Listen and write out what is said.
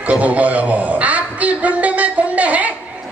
कहो मायावान। आपकी डुंड में कुंड है?